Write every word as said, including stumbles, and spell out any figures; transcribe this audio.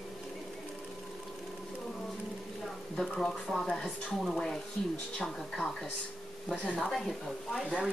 The croc father has torn away a huge chunk of carcass, but another hippo, very